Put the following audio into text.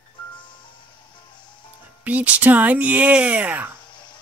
Beach time, yeah!